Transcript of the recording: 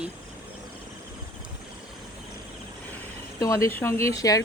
তোমাদের সঙ্গে শেয়ার।